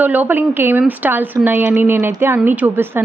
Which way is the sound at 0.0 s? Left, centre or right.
Centre.